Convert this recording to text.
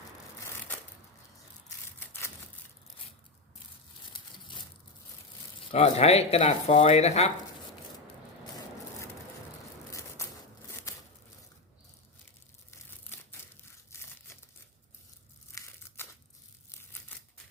ก็ใช้กระดาษฟอยล์นะครับ